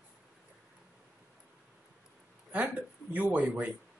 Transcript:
and UYY.